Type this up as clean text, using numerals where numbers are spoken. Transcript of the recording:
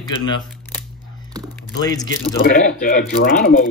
Good enough. Blade's getting dull. Look at that, Geronimo.